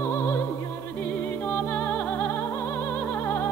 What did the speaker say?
Ardì da me.